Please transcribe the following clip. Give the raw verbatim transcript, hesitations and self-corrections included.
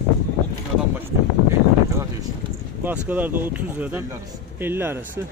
otuz liradan başlıyor. elli liraya kadar değişiyor. Baskalar da otuz liradan elli arası. elli arası.